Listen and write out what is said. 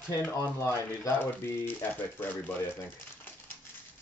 Tin online, because that would be epic for everybody, I think.